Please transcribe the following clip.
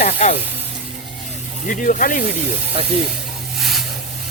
হাকাও। Video, খালি video. কাকি।